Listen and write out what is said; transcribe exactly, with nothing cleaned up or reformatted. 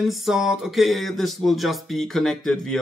Thought, okay, this will just be connected via